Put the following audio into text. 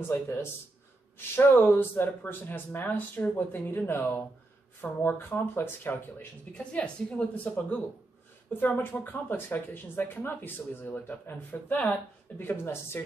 Like this shows that a person has mastered what they need to know for more complex calculations. Because yes, you can look this up on Google, but there are much more complex calculations that cannot be so easily looked up. And for that, it becomes necessary.